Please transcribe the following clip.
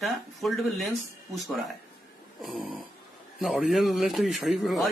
Foldable lens push করা হয়। না, অরিজিনাল লেন্সটা কি সরিয়ে ফেলা?